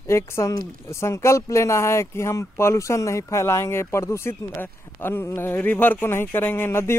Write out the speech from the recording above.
एक संकल्प लेना है कि हम पॉल्यूशन नहीं फैलाएंगे, प्रदूषित रिवर को नहीं करेंगे, नदी।